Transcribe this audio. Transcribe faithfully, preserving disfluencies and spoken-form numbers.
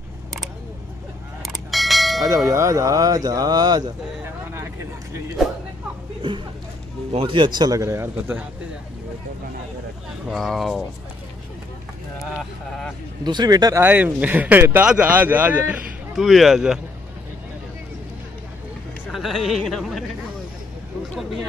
आजा भैया, आजा आजा आजा। बहुत ही अच्छा लग रहा है यार, पता है। वाह, दूसरी वेटर आए। आजा आजा आजा, तू भी आजा। एक नंबर।